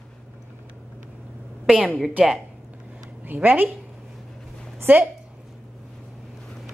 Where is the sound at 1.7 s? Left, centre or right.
Centre.